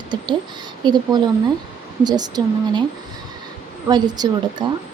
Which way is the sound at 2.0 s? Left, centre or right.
Centre.